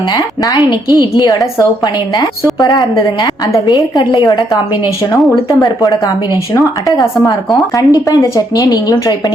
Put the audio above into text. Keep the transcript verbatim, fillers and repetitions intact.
நான் இன்னைக்கு இட்லியோட சர்வ் பண்ணியிருந்தேன். சூப்பரா இருந்ததுங்க. அந்த வேர்க்கடலையோட காம்பினேஷனும் உளுத்தம்பருப்போட காம்பினேஷனும் அட்டகாசமா இருக்கும். கண்டிப்பா இந்த சட்னியை நீங்களும் ட்ரை பண்ணி.